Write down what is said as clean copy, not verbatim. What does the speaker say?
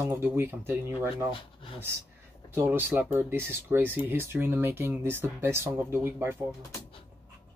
Song of the week, I'm telling you right now. Yes. Total slapper. This is crazy. History in the making. This is the best song of the week by far.